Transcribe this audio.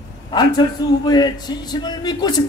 안철수 후보의 진심을 믿고 싶.